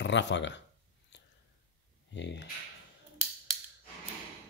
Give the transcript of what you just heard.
Ráfaga.